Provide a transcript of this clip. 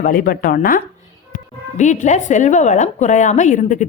வழிபட்டோம்னா வீட்டில் செல்வ வளம் குறையாமல் இருந்துக்கிட்டு.